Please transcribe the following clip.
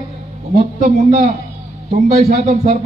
మొత్తం ఉన్న 90% సర్పంచ్.